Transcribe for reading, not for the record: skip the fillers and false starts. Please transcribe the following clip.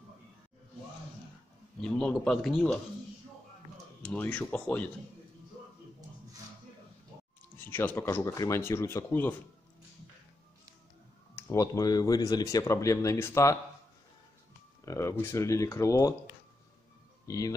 Немного подгнило, но еще походит. Сейчас покажу, как ремонтируется кузов. Вот мы вырезали все проблемные места, высверлили крыло и